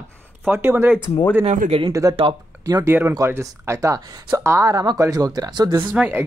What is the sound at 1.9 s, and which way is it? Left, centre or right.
Speech, right.